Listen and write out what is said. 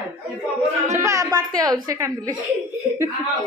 ସେ ବାତ୍ୟା ହଉଛି, ସେ କାନ୍ଦିଲେ।